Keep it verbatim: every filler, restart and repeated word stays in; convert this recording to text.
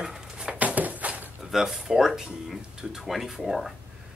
The fourteen to twenty-four.